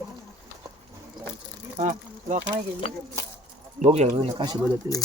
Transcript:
हा, लॉक नाही केली. बघू शकता तुम्ही कशा पद्धतीने.